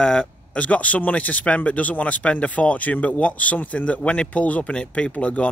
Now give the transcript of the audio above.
Has got some money to spend but doesn't want to spend a fortune, but wants something that when he pulls up in it, people are going,